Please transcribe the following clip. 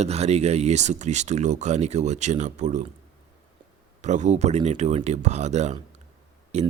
ధారిగా యేసుక్రీస్తు లోకానికి వచ్చినప్పుడు ప్రభువు పడినటువంటి బాధ.